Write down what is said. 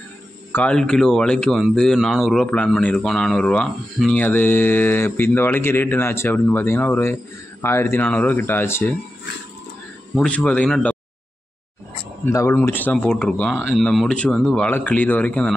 கால் kilo வலைக்கு வந்து 400 ரூவா பிளான் பண்ணியிருக்கோம். 400 ரூவா. நீங்கள் அது இப்போ இந்த வலைக்கு ரேட் என்ன ஆச்சு அப்படின்னு பார்த்தீங்கன்னா ஒரு 1400 ரூவா கிட்ட ஆச்சு. முடிச்சு பார்த்தீங்கன்னா டபுள் முடிச்சு தான் போட்டிருக்கோம். இந்த முடிச்சு வந்து வலை கிழிகிற வரைக்கும் அந்த